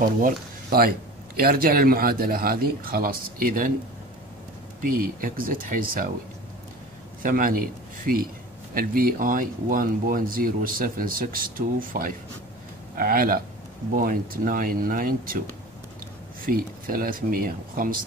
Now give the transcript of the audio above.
Forward. طيب، يرجع للمعادلة هذه، خلاص. إذا P exit حيساوي 80 في ال VI 1.07625 على 0.992 في 315.